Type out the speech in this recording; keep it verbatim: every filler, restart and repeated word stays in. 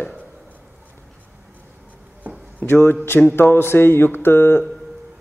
जो चिंताओं से युक्त।